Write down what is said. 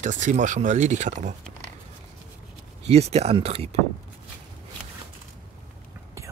Das Thema schon erledigt hat, aber hier ist der Antrieb.